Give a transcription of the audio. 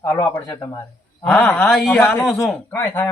આલવા પડશે તમારે. હા, ઈ હાલો છું. કઈ થાય.